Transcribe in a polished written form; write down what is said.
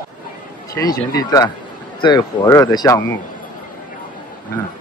天旋地转最火热的项目。